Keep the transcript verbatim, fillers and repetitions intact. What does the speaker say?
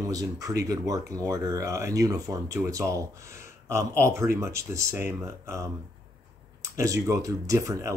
Was in pretty good working order uh, and uniform too. It's all, um, all pretty much the same um, as you go through different